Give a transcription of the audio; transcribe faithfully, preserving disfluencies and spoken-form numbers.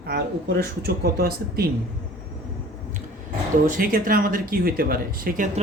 আর উপরের সূচক কত আছে? তিন। তো সেই ক্ষেত্রে আমাদের কি হইতে পারে? সেক্ষেত্রে।